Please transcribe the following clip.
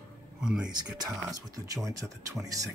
On these guitars with the joints at the 22nd.